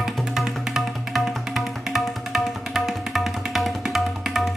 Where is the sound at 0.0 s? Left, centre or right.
Centre.